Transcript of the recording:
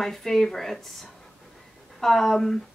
My favorites.